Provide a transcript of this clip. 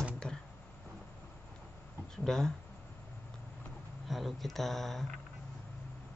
Enter. Sudah. Lalu kita